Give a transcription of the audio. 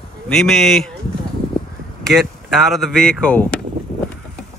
Mimi, get out of the vehicle.